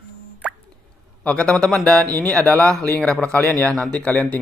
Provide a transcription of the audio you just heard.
Oke teman-teman, dan ini adalah link referral kalian ya. Nanti kalian tinggal